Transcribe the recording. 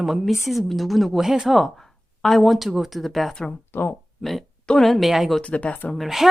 뭐 Mrs. 누구누구 해서 I want to go to the bathroom 또는 May I go to the bathroom을 해야.